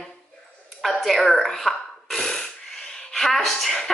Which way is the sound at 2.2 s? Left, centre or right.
Centre.